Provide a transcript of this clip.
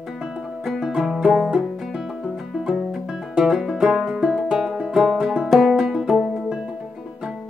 (no speech)